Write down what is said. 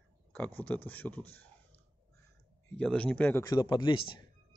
Как вот это все тут. Я даже не понимаю, как сюда подлезть.